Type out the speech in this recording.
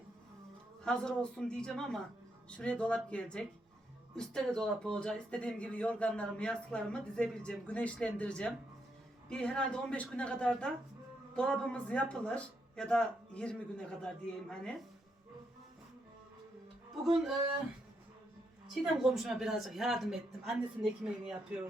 Hazır olsun diyeceğim ama şuraya dolap gelecek. Üstte de dolap olacak. İstediğim gibi yorganlarımı, yastıklarımı dizebileceğim, güneşlendireceğim. Bir herhalde 15 güne kadar da dolabımız yapılır. Ya da 20 güne kadar diyeyim hani. Bugün Çiğdem komşuma birazcık yardım ettim. Annesinin ekmeğini yapıyor.